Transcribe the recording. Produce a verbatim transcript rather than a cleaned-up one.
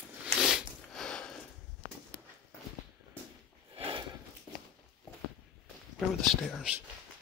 Where were the stairs?